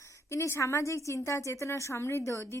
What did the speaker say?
তিনি সামাজিক চিন্তা চেতনা সমৃদ্ধ।